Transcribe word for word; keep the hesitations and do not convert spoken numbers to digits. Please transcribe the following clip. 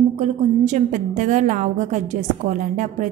ముక్కలు కొంచెం పెద్దగా లావుగా కట్ చేసుకోవాలండి, అప్పుడైతే.